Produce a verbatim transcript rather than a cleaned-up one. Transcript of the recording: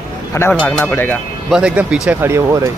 फटाफट भागना पड़ेगा। बस एकदम पीछे खड़ी है वो रही।